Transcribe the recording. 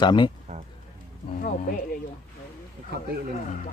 3นี้ ครับ เข้าเป๊ะเลยโยม เข้าเป๊ะเลยนะ